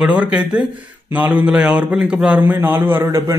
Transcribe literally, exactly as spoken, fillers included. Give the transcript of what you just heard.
ఇప్పటివరకు అయితే నాలుగు వందల యాభై రూపాయలు ఇంకా ప్రారంభమై నాలుగు అరవై డెబ్బై.